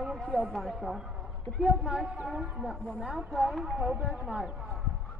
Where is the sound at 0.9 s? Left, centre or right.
Centre.